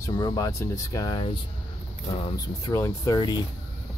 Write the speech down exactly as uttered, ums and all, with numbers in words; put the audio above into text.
Some Robots in Disguise, um, some Thrilling thirty.